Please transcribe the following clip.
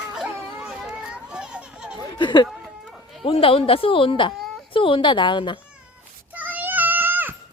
온다, 온다. 수호 온다. 수호 온다, 나은아.